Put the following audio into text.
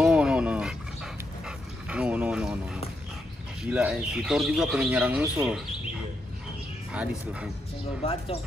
No, no, no. No, no, no, no, no. Gila, si Thor juga pengen nyerang musuh loh. Sadis loh. Senggol bacok.